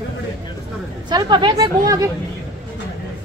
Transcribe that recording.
ಸ್ವಲ್ಪ ಬೇಗ ಬೇಗ ಮೂವ್ ಆಗಿ.